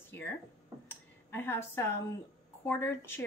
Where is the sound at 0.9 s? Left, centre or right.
Centre.